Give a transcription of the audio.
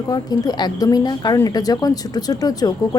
কিন্তু একদমই না, কারণ এটা যখন ছোট ছোট চৌকো।